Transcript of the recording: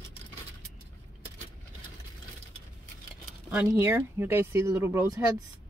On here, you guys see the little rose heads?